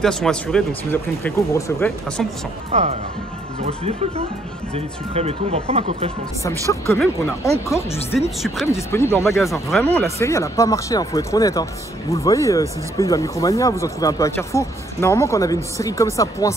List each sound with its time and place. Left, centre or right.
0.0 s speech: centre
2.7 s speech: right
4.7 s speech: centre
6.7 s speech: centre